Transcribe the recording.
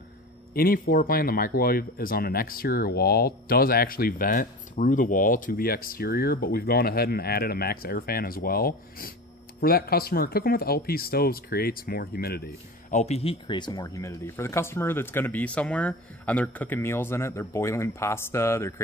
Any floor plan the microwave is on an exterior wall does actually vent through the wall to the exterior, but we've gone ahead and added a MaxAir fan as well. For that customer, cooking with LP stoves creates more humidity. LP heat creates more humidity. For the customer that's going to be somewhere and they're cooking meals in it, they're boiling pasta, they're